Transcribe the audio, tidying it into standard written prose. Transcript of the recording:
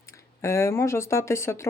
Може здатися.